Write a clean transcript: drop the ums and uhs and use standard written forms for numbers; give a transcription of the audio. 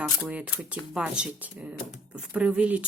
Хотів бачить в преувеличенні.